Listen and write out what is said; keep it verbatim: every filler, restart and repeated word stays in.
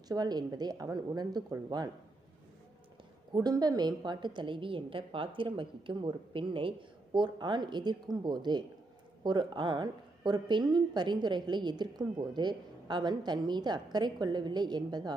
என்பதை அவன் உணர்ந்து கொள்வான். குடும்ப மேம்பாட்டுத் தலைவி என்ற பாத்திரம் வகிக்கும் ஒரு பெண்ணை ஓர் ஆண் எதிர்க்கும்போது. ஒரு ஆண் ஒரு பெண்ணின் பரிந்துரைகளை எதிர்க்கும்போது அவன் தன்மீது அக்கறை கொள்ளவில்லை என்பதாக.